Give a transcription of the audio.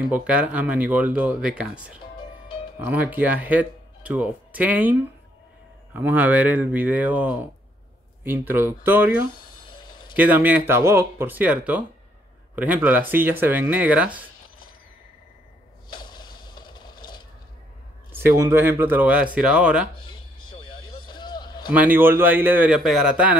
Invocar a Manigoldo de Cáncer. Vamos aquí a Head to Obtain. Vamos a ver el video introductorio, que también está bug, por cierto. Por ejemplo, las sillas se ven negras. Segundo ejemplo te lo voy a decir ahora. Manigoldo ahí le debería pegar a Tana.